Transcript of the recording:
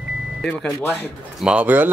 ليه ما كان واحد؟ ما هو بيقول.